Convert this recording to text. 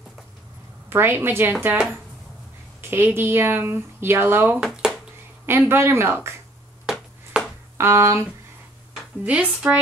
Bright magenta, Cadmium yellow, and buttermilk. This